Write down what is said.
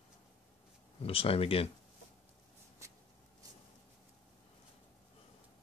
And the same again.